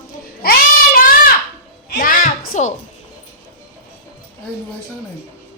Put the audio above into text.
ఏ no! దా అక్సో. నువ్వు వేసాను నేను.